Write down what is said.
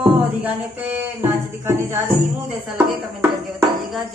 अवधी गाने पे नाच दिखाने जा रही हूँ, जैसा लगे कमेंट करके बताइएगा।